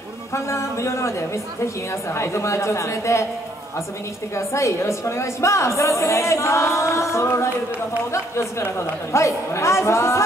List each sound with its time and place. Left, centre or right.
0.3 s a woman's voice: left
4.4 s a woman's voice: left